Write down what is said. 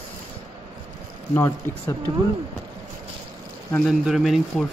Not acceptable. And then the remaining 4